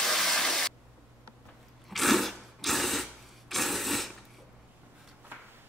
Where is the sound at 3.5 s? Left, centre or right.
Centre.